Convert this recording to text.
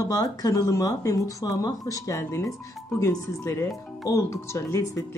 Merhaba, kanalıma ve mutfağıma hoş geldiniz. Bugün sizlere oldukça lezzetli